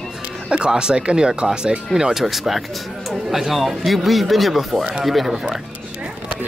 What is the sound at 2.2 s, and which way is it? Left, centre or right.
Speech, centre.